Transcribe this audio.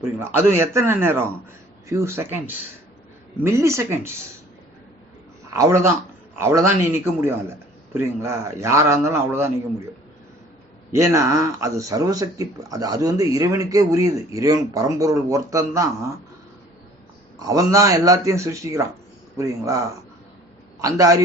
புரியுங்களா? அதுவும் எத்தனை நேரம்? Few seconds, milli seconds, அவ்வளோதான். அவ்வளோதான் நீ நிற்க முடியும் அதில். புரியுங்களா? யாராக இருந்தாலும் அவ்வளோதான் நிற்க முடியும். ஏன்னா அது சர்வசக்தி, அது வந்து இறைவனுக்கே உரியது. இறைவன் பரம்பொருள் ஒருத்தன் தான், அவன்தான் எல்லாத்தையும் சிருஷ்டிக்கிறான். புரியுங்களா? அந்த அறிவு.